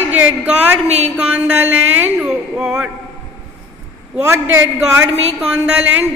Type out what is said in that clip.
Did God make on the land? What did God make on the land?